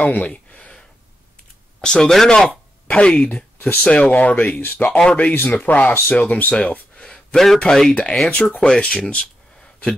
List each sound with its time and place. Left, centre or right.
0.0 s a sound: left
1.8 s speech: centre
2.9 s speech: left
6.5 s a sound: left
7.5 s speech: centre
8.5 s speech: centre